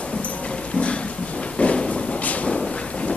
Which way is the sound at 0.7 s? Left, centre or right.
Left.